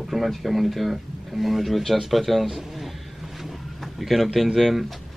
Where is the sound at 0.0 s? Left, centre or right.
Centre.